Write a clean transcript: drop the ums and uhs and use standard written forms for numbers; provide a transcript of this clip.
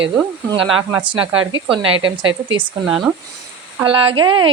ఇంకా నాకు నచ్చిన కాడికి కొన్ని ఐటమ్స్ అయితే తీసుకున్నాను. అలాగే.